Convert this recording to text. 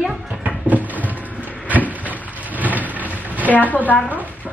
Pedazo tarro.